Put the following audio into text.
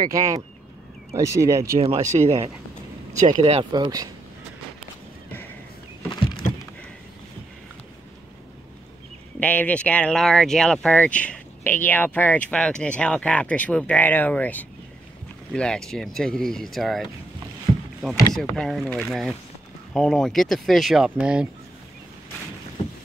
Came. I see that, Jim. I see that. Check it out, folks. Dave just got a large yellow perch. Big yellow perch, folks, and this helicopter swooped right over us. Relax, Jim. Take it easy. It's all right. Don't be so paranoid, man. Hold on. Get the fish up, man.